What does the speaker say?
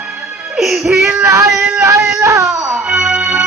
ಇಲ್ಲ ಇಲ್ಲ ಇಲ್ಲ.